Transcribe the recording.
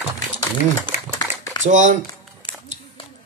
Chuan.